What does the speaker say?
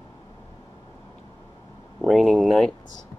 Raining Nights.